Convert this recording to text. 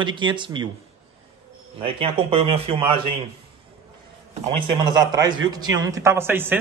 De 500 mil. Né? Quem acompanhou minha filmagem há umas semanas atrás viu que tinha um que estava 600.